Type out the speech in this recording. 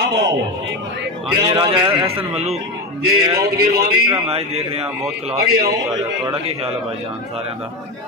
हाँ जी, राजा एहसन मलूक। जी, बहुत मेहरबानी। तीसरा मैच देख रहे हैं, बहुत क्लास। थोड़ा की ख्याल है भाईजान साਰਿਆਂ ਦਾ?